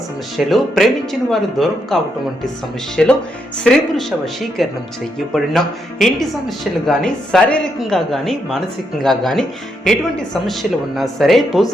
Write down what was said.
సమస్యలు, ప్రేమించిన వారు దూరం కావటం వంటి సమస్యలు, స్త్రీ పురుష వశీకరణం చేయబడిన ఇంటి సమస్యలు కానీ, శారీరకంగా కానీ మానసికంగా కానీ ఎటువంటి సమస్యలు ఉన్నా సరే పూజ.